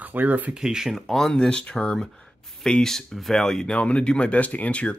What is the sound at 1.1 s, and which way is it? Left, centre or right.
Speech, centre.